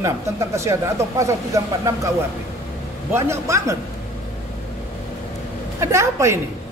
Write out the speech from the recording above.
Tentang kesehatan atau pasal 346 KUHP. Banyak banget. Ada apa ini?